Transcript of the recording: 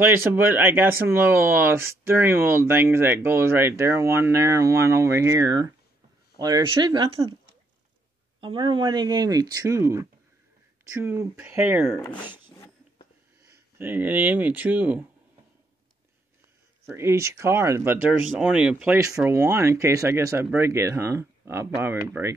Place to put, I got some little steering wheel things that goes right there. One there and one over here. Well, there should be. I wonder why they gave me two. Two pairs. They gave me two for each car, but there's only a place for one in case I guess I break it, huh? I'll probably break.